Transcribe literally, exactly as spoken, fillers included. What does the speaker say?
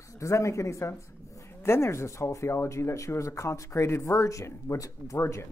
Does that make any sense? Then there's this whole theology that she was a consecrated virgin, which virgin.